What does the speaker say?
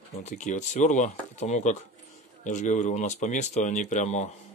Вот такие вот сверла, потому как, я же говорю, у нас по месту они прямо.